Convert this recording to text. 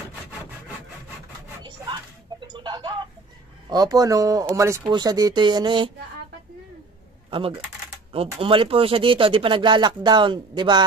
Opo, no, umalis po siya dito eh, ano eh. Apat na. Umalis po siya dito, di pa nagla-lockdown, di ba?